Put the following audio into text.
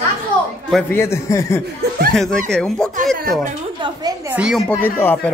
Pues fíjate, fíjate que un poquito. La pregunta ofende, Sí, un poquito, pero.